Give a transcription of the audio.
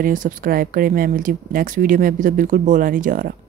Subscribe करें। मैं मिलती हूँ नेक्स्ट वीडियो में। अभी तो बिल्कुल बोला नहीं जा रहा।